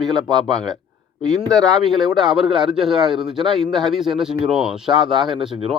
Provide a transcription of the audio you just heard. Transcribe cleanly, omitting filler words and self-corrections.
பார்ப்பாங்க. இந்த ராவிகளை விட அவர்கள் அர்ஜகாக இருந்துச்சுன்னா இந்த ஹதீஸ் என்ன செஞ்சிரும்? ஷாதாக என்ன செஞ்சிரும்?